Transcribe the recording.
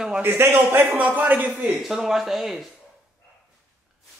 Is they gonna pay for my car to get fixed? Tell them wash the ass.